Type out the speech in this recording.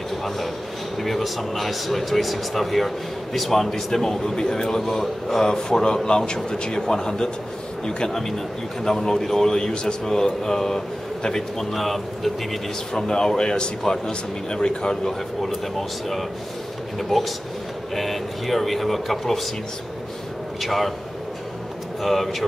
200. We have some nice ray tracing stuff here. This demo will be available for the launch of the GF100. You can, I mean, you can download it. All the users will have it on the DVDs from our ARC partners. I mean, every card will have all the demos in the box. And here we have a couple of scenes which are